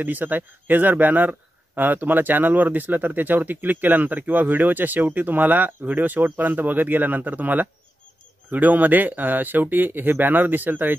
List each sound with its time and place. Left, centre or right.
0.0 s speech: right